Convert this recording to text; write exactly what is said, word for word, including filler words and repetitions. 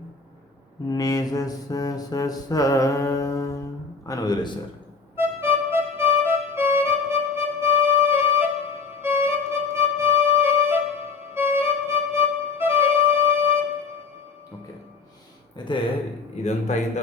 నీ స స స స అని వదిలేశారు. ఓకే, అయితే ఇదంతా అయిన.